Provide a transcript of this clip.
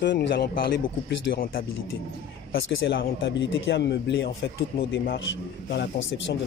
Nous allons parler beaucoup plus de rentabilité parce que c'est la rentabilité qui a meublé en fait toutes nos démarches dans la conception de